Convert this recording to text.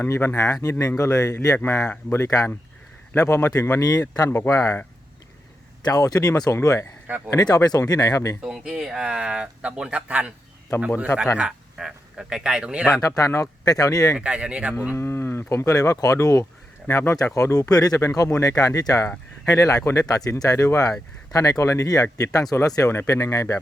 มันมีปัญหานิดนึงก็เลยเรียกมาบริการ แล้วพอมาถึงวันนี้ท่านบอกว่า จะเอาชุดนี้มาส่งด้วย ครับผม อันนี้จะเอาไปส่งที่ไหนครับนี่ ส่งที่ตำบลทับทัน ตำบลทับทัน อำเภอสังขะก็ใกล้ๆตรงนี้แหละ บ้านทับทันเนาะแต่แถวนี้เอง ใกล้ๆแถวนี้ครับผม ผมก็เลยว่าขอดูนะครับ นอกจากขอดูเพื่อที่จะเป็นข้อมูลในการที่จะให้หลาย ๆ คนได้ตัดสินใจด้วยว่า ถ้าในกรณีที่อยากติดตั้งโซลาร์เซลล์เนี่ยเป็นยังไงแบบ